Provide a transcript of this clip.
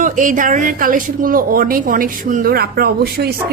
এই ধরনের কালেকশনগুলো অনেক অনেক সুন্দর, আপনারা অবশ্যই।